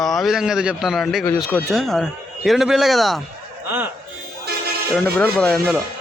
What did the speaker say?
ఆ విధంగా అయితే చెప్తున్నారండి. ఇక్కడ చూసుకోవచ్చు. ఈ రెండు పిల్లలే కదా? రెండు పిల్లలు 1500.